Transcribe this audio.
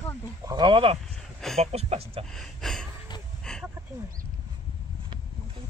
과감하다. 돈 받고 싶다 진짜. 카카팅을.